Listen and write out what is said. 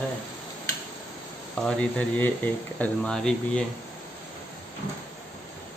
है। और इधर ये एक अलमारी भी है।